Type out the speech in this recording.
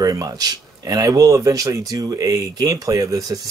Very much. And I will eventually do a gameplay of this to